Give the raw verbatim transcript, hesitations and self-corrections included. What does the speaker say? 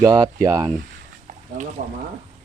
Gat yan. Tama pa, ma?